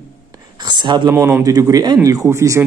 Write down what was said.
خص هاد ال monôme de degré n ال coefficient.